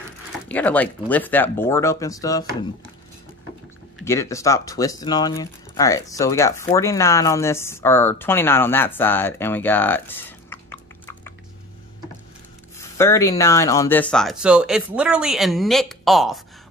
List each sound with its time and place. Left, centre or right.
0.5 s speech: centre
4.0 s speech: centre
12.7 s speech: centre